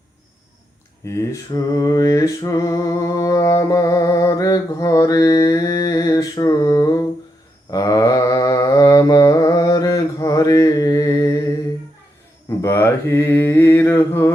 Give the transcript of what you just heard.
এসো এসো আমার ঘরে, এসো আমার ঘরে, বাহির।